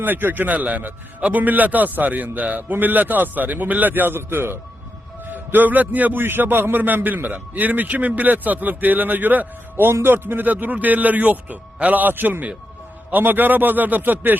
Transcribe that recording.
Kökünə lənət. Ha, bu milləti az sarıyın da. Bu milləti az sarıyın. Bu millət yazıqdır. Dövlət niyə bu işə baxmır mən bilmirəm. 22 min bilet satılıb deyilənə görə 14 mini də durur deyirlər yoxdur. Hələ açılmayıb. Amma qara bazarda tut 5.